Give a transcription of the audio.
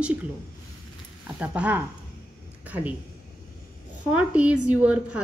शिकलो. आता पहा खाली, What is your